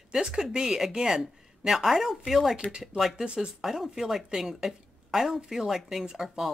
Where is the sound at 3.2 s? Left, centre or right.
Right.